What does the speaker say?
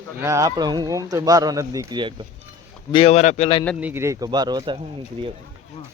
ના, આપણે હું આમ તો બારો નથી નીકળી શકતો. 2 વરા પેલા નથી નીકળી શકતો બારો, અત્યારે હું નીકળી શકું?